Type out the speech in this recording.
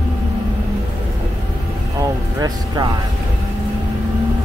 Oh, this guy.